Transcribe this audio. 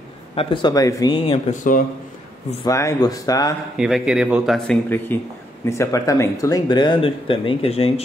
A pessoa vai vir, a pessoa vai gostar e vai querer voltar sempre aqui nesse apartamento. Lembrando também que a gente